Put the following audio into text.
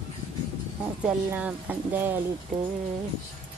எல்லாம் பந்தலிட்டு.